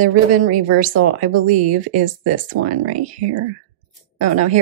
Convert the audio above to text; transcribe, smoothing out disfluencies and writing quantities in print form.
The ribbon reversal, I believe, is this one right here. Oh no, here.